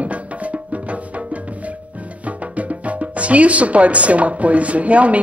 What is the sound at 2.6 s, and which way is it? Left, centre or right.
Speech, right.